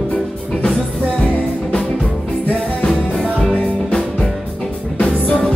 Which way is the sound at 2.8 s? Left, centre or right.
Left.